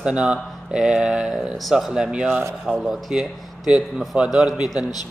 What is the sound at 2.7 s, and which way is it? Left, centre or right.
A man's voice, centre.